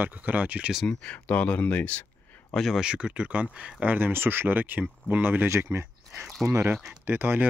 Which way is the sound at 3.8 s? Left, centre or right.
Right.